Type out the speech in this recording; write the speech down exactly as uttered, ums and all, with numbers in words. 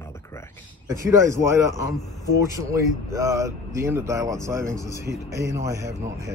Another crack. A few days later, unfortunately, uh, the end of daylight savings has hit and I have not had